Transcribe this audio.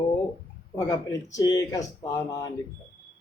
ఒక ప్రత్యేక స్థానాన్ని.